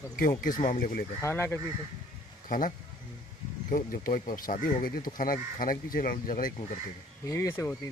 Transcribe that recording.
क्यों, किस मामले को लेकर? खाना के पीछे। खाना क्यों? जब तुम्हारी शादी हो गई थी तो खाना के पीछे झगड़े क्यों करते थे? बीवी से होती।